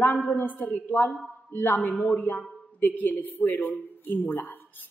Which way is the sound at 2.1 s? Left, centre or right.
Left.